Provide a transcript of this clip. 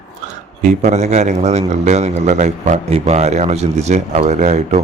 ഈ പറഞ്ഞ കാര്യങ്ങൾ നിങ്ങളുടെയോ നിങ്ങളുടെ ലൈഫ് ഇപ്പോൾ ആരെയാണോ ചിന്തിച്ച് അവരായിട്ടോ.